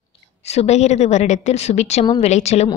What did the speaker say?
சுபகிருது வருடத்தில் சுபிட்சமும் விளைச்சலும்.